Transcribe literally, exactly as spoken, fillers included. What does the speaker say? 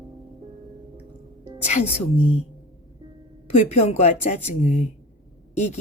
찬송이 불평과 짜증을 이기.